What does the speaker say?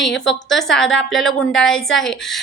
फक्त साधा आपल्याला गुंडाळायचा आहे.